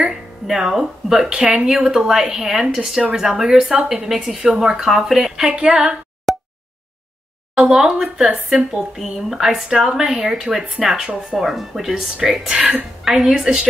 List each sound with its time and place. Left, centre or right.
0.1 s speech: centre
5.5 s speech: right
6.3 s a sound: centre
7.7 s speech: centre